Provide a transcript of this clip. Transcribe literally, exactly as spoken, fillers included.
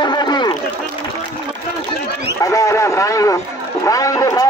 अदा अदा साईं साईं।